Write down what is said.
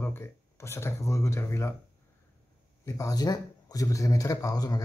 Che possiate anche voi godervi le pagine, così potete mettere pausa magari.